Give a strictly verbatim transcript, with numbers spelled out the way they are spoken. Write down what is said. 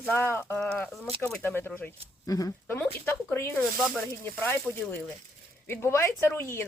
За е, з московитами дружить. Угу. Тому і так Україну на два береги Дніпра і поділили. Відбувається руїна.